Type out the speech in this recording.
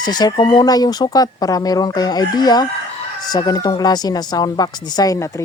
Share ko muna yung sukat para meron kayong idea sa ganitong klase na sound box design na.